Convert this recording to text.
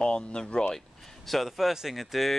on the right. So the first thing to do